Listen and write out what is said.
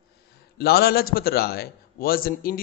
Lala Lajpat Rai was an Indian